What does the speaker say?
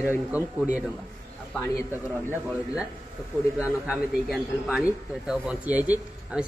Income 20 ଟଙ୍କା। ଆଉ ପାଣି ଏତକ ରହିଲା, ବଳୁଥିଲା ତ 20 ଟଙ୍କା ଲେଖା ଆମେ ଦେଇକି ଆଣିଥିଲୁ ପାଣି, ତ ଏତକ ବଞ୍ଚି ଯାଇଛି ଆମେ।